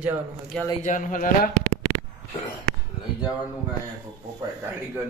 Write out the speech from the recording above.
જવાનું હોય. ક્યાં લઈ જવાનું હોય લાલા? લઈ જવાનું હોય અહીંયા કોઈ પપ્પા કારીગર.